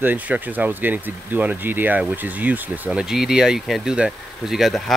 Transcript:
The instructions I was getting to do on a GDI, which is useless. On a GDI, you can't do that because you got the